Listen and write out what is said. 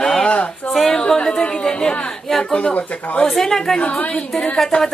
千本の時でね、いや、このお背中にくくってる方は。